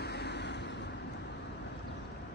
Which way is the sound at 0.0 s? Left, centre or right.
Left.